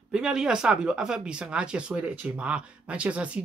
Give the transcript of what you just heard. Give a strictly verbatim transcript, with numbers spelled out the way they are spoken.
ပရီးမီးယားလိကစပြီးတော့ F F P ဆယ့်ငါးချက်ဆွဲတဲ့အချိန်မှာ Manchester City